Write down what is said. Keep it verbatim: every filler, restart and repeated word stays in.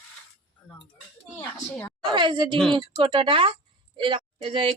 নিয়ে আসি। এই যে ডিমের কোটাটা, এই যে।